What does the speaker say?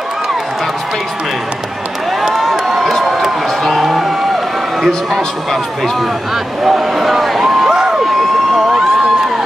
It's about a spaceman. This particular song is also about a spaceman. Is it called Spaceman?